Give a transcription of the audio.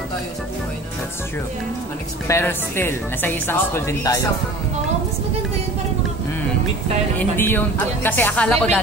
Tayo sa buhay na That's true. Unexpected. Pero still, nasa isang school din tayo. Oo, mas maganda yun para Meet tayo. Hindi yung, kasi akala ko dati.